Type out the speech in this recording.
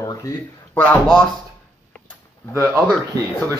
Key, but I lost the other key. So there's